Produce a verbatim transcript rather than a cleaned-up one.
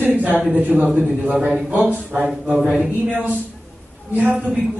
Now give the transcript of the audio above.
It exactly that you love to do? Do you love writing books? Write, love writing emails? You have to be